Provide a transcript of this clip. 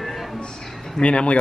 Me and Emily got